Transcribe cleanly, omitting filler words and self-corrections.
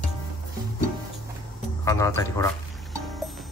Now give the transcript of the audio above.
あの辺りほら。